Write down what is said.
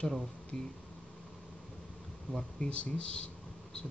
Of the workpiece is. So